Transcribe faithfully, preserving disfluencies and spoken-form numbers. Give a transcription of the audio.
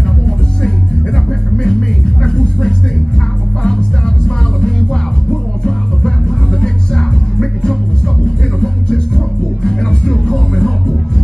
I'm on the scene, and I pack a mean mean like Bruce Springsteen. I will file a style, a smile, a meanwhile, put on trial, the vampire, the exile, make it tumble and stumble, and the rubble just crumble, and I'm still calm and humble.